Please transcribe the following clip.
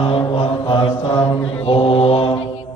Sāvakasaṅgho,